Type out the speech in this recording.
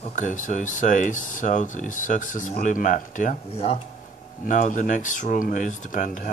Okay, so it says south is successfully mapped, yeah? Yeah. Now the next room is the penthouse.